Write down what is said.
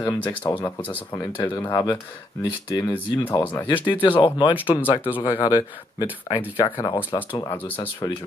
6000er Prozessor von Intel drin habe, nicht den 7000er. Hier steht jetzt auch 9 Stunden, sagt er sogar gerade, mit eigentlich gar keiner Auslastung, also ist das völlig